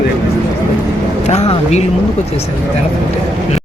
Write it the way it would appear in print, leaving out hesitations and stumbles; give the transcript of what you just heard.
వీళ్ళు ముందుకు వచ్చేసారు వెనకంటే.